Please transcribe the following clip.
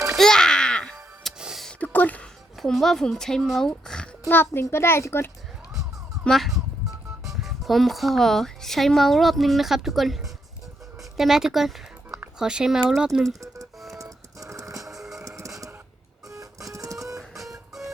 เอื้อ ทุกคนผมว่าผมใช้เมาส์รอบหนึ่งก็ได้ทุกคน มา ผมขอใช้เมาส์รอบหนึ่งนะครับ ทุกคน ได้ไหมทุกคน ขอใช้เมาส์รอบหนึ่ง